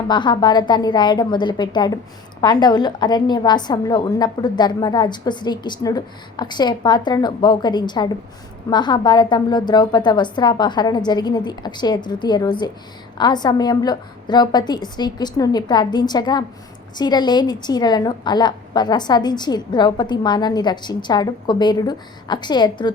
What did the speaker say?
మహాభారతాన్ని రాయడం మొదలుపెట్టాడు. పాండవులు అరణ్యవాసంలో ఉన్నప్పుడు ధర్మరాజుకు శ్రీకృష్ణుడు అక్షయ పాత్రను బహూకరించాడు. మహాభారతంలో ద్రౌపది వస్త్రాపహరణ జరిగినది అక్షయ తృతీయ రోజే. ఆ సమయంలో ద్రౌపది శ్రీకృష్ణుడిని ప్రార్థించగా చీరలేని చీరలను అలా ప్రసాదించి ద్రౌపది మానాన్ని రక్షించాడు కుబేరుడు. అక్షయ.